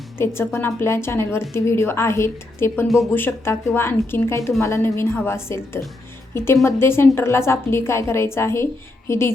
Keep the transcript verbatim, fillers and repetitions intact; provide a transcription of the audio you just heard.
त्याचं पण आपल्या चॅनलवरती व्हिडिओ आहेत, ते पण बघू शकता किंवा आणखीन काय तुम्हाला नवीन हवं असेल तर. इथे मध्ये सेंटरलाच आपली काय करायचं आहे, ही.